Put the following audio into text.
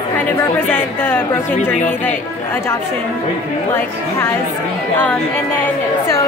Kind of represent the broken journey that adoption like has. And then so.